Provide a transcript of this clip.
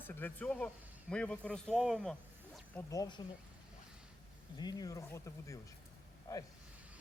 Для цього ми використовуємо подовжену лінію роботи вудилища. Ай.